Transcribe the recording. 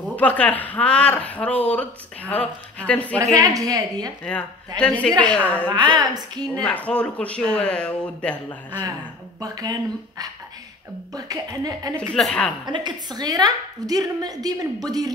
با كان حار حرورة حرور حتى مسكين. تاع عبد الهادي. حتى مسكين حار مسكين معقول وكل شيء وداه الله. با كان أنا كنت حارة. أنا كنت صغيرة ودير ديما با دير.